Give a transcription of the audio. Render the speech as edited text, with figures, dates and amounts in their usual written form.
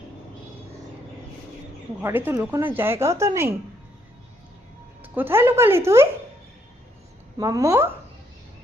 ঘরে তো লুকোনোর জায়গাও তো নেই। কোথায় লুকালি তুই মাম্মু?